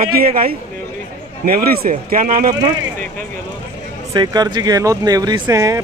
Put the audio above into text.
की है गाय? नेवरी से। क्या नाम है अपना? शेखर जी गहलोत नेवरी से हैं।